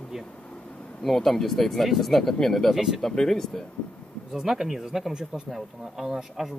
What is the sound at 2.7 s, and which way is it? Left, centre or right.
Speech, centre.